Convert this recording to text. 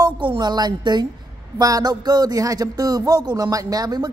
Vô cùng là lành tính. Và động cơ thì 2.4 vô cùng là mạnh mẽ với mức.